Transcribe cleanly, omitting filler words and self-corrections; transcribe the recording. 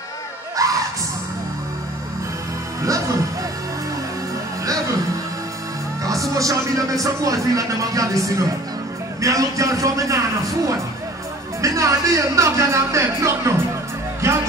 X. Level. Level. Cause social media makes some boy feel like them a gal, you know. Me a look girl from me nah no phone. Me nah name no girl and beg, no. Girl.